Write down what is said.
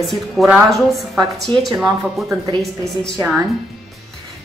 Găsit curajul să fac ceea ce nu am făcut în 13 ani.